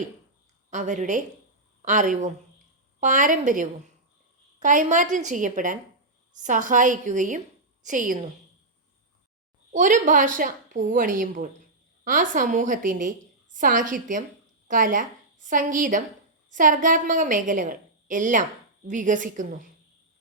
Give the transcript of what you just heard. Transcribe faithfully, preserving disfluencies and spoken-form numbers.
അവരുടെ അറിവും പാരമ്പര്യവും കൈമാറ്റം ചെയ്യപ്പെടാൻ സഹായിക്കുകയും ചെയ്യുന്നു. ഒരു ഭാഷ പൂവണിയുമ്പോൾ ആ സമൂഹത്തിന്റെ സാഹിത്യം, കല, സംഗീതം, സർഗാത്മക മേഖലകൾ എല്ലാം വികസിക്കുന്നു.